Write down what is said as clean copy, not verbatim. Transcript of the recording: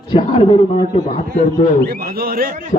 चार गडी मला वाटतं बाद करतोय.